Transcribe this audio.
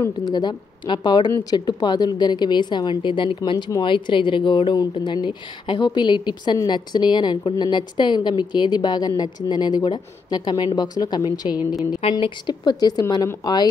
ఉంటుంది కదా, ఆ పౌడర్ని చెట్టు పాదులు కనుక వేసామంటే దానికి మంచి మాయిశ్చరైజర్గా కూడా ఉంటుందండి. I hope ఇలా ఈ టిప్స్ అన్ని నచ్చుతున్నాయి అని అనుకుంటున్నాను. నచ్చితే కనుక మీకు ఏది బాగా నచ్చింది అనేది కూడా నా కమెంట్ బాక్స్లో కమెంట్ చేయండి. And next tip వచ్చేసి మనం ఆయిల్.